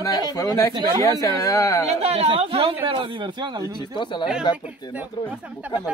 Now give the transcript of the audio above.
Fue una experiencia, ¿verdad? Decepción, pero diversión al mismo Y chistosa, la verdad, porque nosotros buscando.